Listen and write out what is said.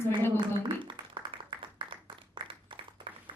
వెళ్ళబోతోంది.